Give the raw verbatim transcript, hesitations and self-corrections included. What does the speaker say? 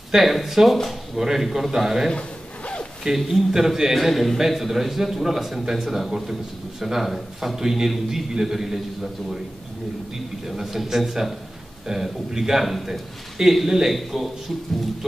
Terzo, vorrei ricordare che interviene nel mezzo della legislatura la sentenza della Corte Costituzionale, fatto ineludibile per i legislatori, ineludibile, una sentenza eh, obbligante, e le leggo sul punto.